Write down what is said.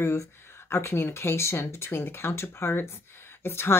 Our communication between the counterparts. It's time.